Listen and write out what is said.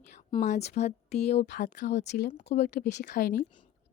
মাছ ভাত দিয়ে ও ভাত খাওয়াচ্ছিলাম, খুব একটা বেশি খায়নি।